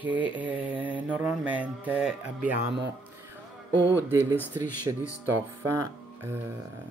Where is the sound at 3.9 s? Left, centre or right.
Centre.